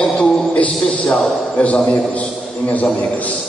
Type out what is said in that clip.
Momento especial, meus amigos e minhas amigas.